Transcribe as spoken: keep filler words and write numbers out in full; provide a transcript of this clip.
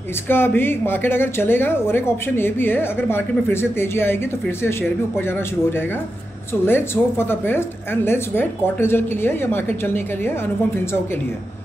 इसका अभी मार्केट अगर चलेगा, और एक ऑप्शन ये भी है, अगर मार्केट में फिर से तेज़ी आएगी तो फिर से शेयर भी ऊपर जाना शुरू हो जाएगा। So let's hope for the best and let's wait quarter result के लिए या मार्केट चलने के लिए अनुपम फिनसर्व के लिए।